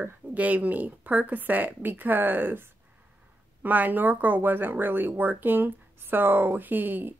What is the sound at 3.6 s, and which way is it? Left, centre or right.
Speech, right.